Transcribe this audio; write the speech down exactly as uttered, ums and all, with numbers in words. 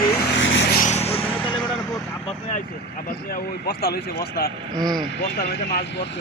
ওই মেহনতালে বেটার উপর আব্বাস নিয়ে আইছে, আব্বাস নিয়ে ওই বস্তা লইছে, বস্তা হুম। বস্তার মধ্যে মাছ ভরছে।